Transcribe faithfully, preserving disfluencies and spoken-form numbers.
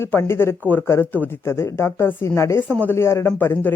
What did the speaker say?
பண்டிதருக்கு ஒரு கருத்து உதித்தது. Doctor C. நடேச முதலியாரிடம் பரிந்துரை.